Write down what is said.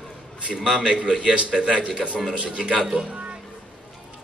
Θυμάμαι εκλογές, παιδάκι καθόμενος εκεί κάτω.